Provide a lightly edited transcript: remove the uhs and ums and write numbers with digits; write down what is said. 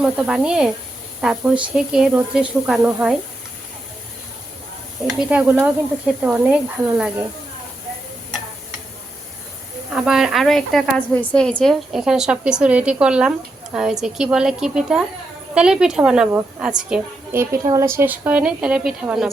মতো বানিয়ে তারপর সেকে রোদ্রে শুকানো হয়। এই পিঠাগুলোও কিন্তু খেতে অনেক ভালো লাগে। আবার আরও একটা কাজ হয়েছে, এই যে এখানে সব কিছু রেডি করলাম। আর এই যে কি বলে কি পিঠা, তেলের পিঠা বানাবো আজকে। এই পিঠাগুলো শেষ করে নিই, তেলের পিঠা বানাবো।